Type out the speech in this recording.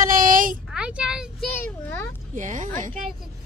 I got a zebra. Yeah. I got a